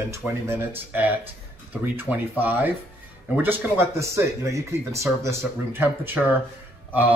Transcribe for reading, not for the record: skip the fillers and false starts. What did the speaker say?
And 20 minutes at 325. And we're just gonna let this sit. You know, you could even serve this at room temperature.